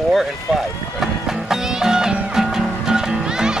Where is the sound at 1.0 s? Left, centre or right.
Centre.